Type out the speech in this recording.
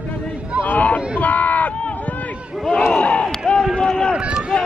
Come on, come on!